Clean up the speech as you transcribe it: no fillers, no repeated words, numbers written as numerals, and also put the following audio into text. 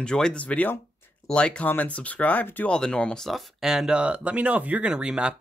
Enjoyed this video? Like, comment, subscribe, do all the normal stuff, and let me know if you're going to remap